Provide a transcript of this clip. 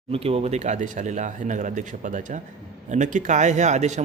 निवडणुकीबाबत एक आदेश आलेला आहे नगराध्यक्षपदाच्या. नक्की काय ह्या आदेशा?